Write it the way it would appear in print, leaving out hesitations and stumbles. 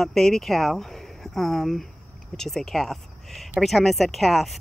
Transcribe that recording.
Baby cow, which is a calf. Every time I said calf,